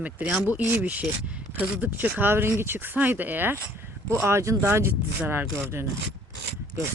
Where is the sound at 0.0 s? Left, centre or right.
Centre.